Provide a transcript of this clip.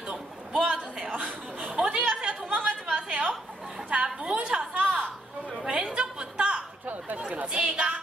모아주세요. 어디 가세요? 도망가지 마세요. 자, 모으셔서 왼쪽부터 찌가.